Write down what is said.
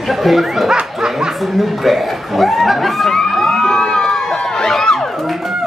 Pay for a dance in the back with Miss Linda.